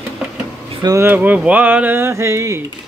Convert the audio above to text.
Fill it up with water, hey.